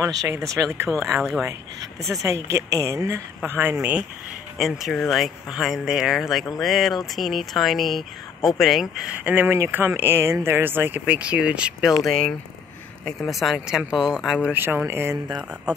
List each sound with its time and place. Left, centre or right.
0.3 s speech: right
0.8 s speech: centre
2.2 s speech: right
3.4 s speech: right
4.6 s speech: centre
9.1 s speech: centre
11.9 s speech: centre
14.5 s speech: right